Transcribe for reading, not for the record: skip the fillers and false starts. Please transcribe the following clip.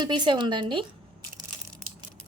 పీసే ఉందండి.